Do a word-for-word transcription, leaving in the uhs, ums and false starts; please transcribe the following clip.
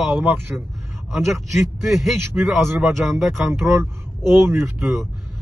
Almaq üçün. Ancaq ciddi heç bir Azərbaycanda kontrol olmayıbdı.